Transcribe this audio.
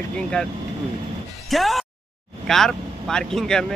Car parking करने।